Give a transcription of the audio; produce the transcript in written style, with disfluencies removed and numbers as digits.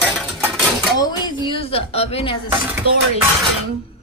Always use the oven as a storage thing.